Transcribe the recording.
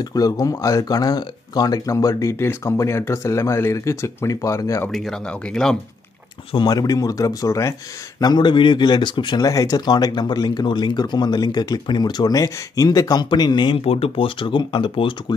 வெப்சைட்குள்ளே இருக்கும். அதுக்கான contact number, details, company address எல்லாமே அதில் இருக்குது. செக் பண்ணி பாருங்கள் அப்படிங்கிறாங்க. ஓகேங்களா? ஸோ மறுபடியும் ஒரு தடவை சொல்கிறேன், நம்மளோட வீடியோ கீழே டிஸ்கிரிப்ஷனில் HR contact number லிங்க்னு ஒரு லிங்க் இருக்கும். அந்த லிங்கை கிளிக் பண்ணி முடிச்ச உடனே இந்த கம்பெனி நேம் போட்டு போஸ்ட் இருக்கும். அந்த போஸ்ட்டுக்குள்ளே.